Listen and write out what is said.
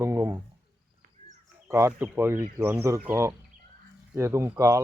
காட்டு பகுதிக்கு வந்திருக்கோம். எதுவும்.